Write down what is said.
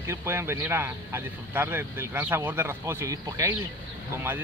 Aquí pueden venir a disfrutar del gran sabor de Raspados y Obispo Heidi, con más de